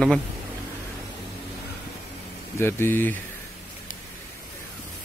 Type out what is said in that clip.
Teman. Jadi.